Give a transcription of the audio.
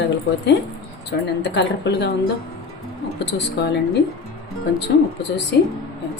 తగిలిపోతే చూడండి ఎంత కలర్ఫుల్గా ఉందో. ఉప్పు చూసుకోవాలండి, కొంచెం ఉప్పు చూసి.